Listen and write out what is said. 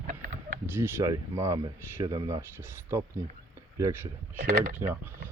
Dzisiaj mamy 17 stopni, 1 sierpnia.